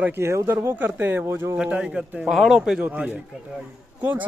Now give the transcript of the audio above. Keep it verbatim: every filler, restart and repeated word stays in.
की है, उधर वो करते हैं, वो जो कटाई करते हैं। पहाड़ों पे जो होती है। कटाई। कौन?